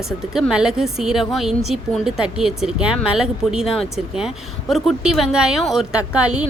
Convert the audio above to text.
ரசத்துக்கு மிளகு, சீரகம், இஞ்சி, பூண்டு தட்டி வச்சுருக்கேன். மிளகு பொடி தான் வச்சுருக்கேன். ஒரு குட்டி வெங்காயம், ஒரு தக்காளி.